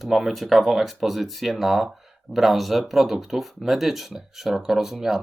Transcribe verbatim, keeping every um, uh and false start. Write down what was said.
Tu mamy ciekawą ekspozycję na branżę produktów medycznych, szeroko rozumianą.